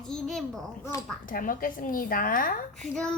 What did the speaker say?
이를 먹어봐. 잘 먹겠습니다. 그럼.